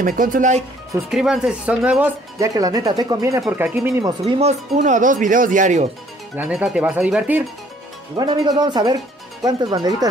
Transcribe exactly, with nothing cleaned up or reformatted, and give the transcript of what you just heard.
Con su like, suscríbanse si son nuevos, ya que la neta te conviene porque aquí mínimo subimos uno o dos videos diarios. La neta te vas a divertir. Y bueno amigos, vamos a ver cuántas banderitas.